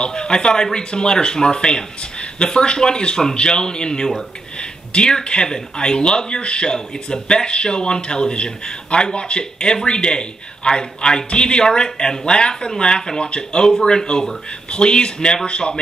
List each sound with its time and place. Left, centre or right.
0.0 s speech: centre
13.2 s speech: left